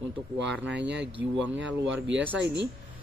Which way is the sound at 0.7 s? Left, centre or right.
Right.